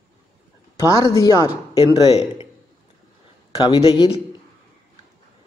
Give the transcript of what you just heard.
பாரதியார் என்ற கவிதையில்.